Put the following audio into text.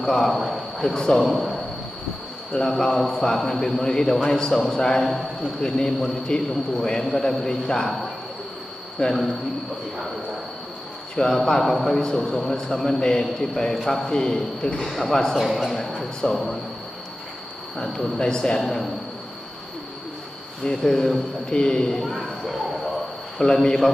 ก็ตึกสงฆ์ แล้วก็เอาฝากเงินเป็นมูลนิธิเดี๋ยวให้สงฆ์ใช้เมื่อคืนนี้มูลนิธิหลวงปู่แหวนก็ได้บริจาค เงิน ช่วยอาพาธของพระภิกษุสงฆ์และสามเณรที่ไปพักที่ตึกอาพาธสงฆ์นั่นแหละตึกสงฆ์ ทุนได้100,000นี่คือที่ บารมีของ